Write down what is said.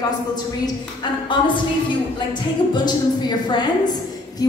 Gospel to read. And honestly, if you like, take a bunch of them for your friends. If you